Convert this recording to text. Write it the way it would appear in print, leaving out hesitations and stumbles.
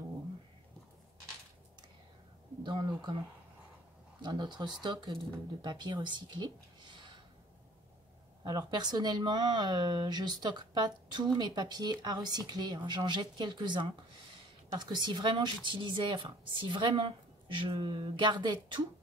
Dans notre stock de papier recyclé. Alors personnellement, je stocke pas tous mes papiers à recycler, hein, j'en jette quelques-uns. Parce que si vraiment j'utilisais, enfin si vraiment je gardais tout,